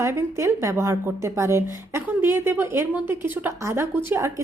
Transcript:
Soybean তেল ব্যবহার করতে পারেন। এখন দিয়ে দেব এর মধ্যে কিছুটা আদা কুচি আর।